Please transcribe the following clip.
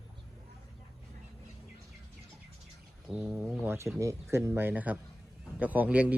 โอ้ งัวชุดนี้ขึ้นไปนะครับ เจ้าของเลี้ยงดี